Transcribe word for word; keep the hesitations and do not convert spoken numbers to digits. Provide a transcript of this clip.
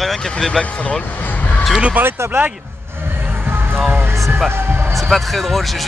Qui a fait des blagues très drôles. Tu veux nous parler de ta blague? Non, c'est pas, c'est pas très drôle. J'ai juste